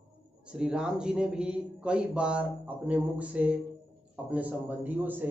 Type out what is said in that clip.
श्री राम जी ने भी कई बार अपने मुख से, अपने संबंधियों से।